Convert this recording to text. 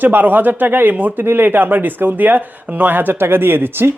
12,000 টাকা। এই মুহূর্তে নিলে এটা আমরা ডিসকাউন্ট দিয়ে 9,000 টাকা দিয়ে দিচ্ছি।